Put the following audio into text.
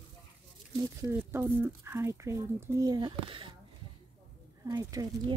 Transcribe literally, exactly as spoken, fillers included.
นี่คือต้นไฮเดรนเยีย ไฮเดรนเยีย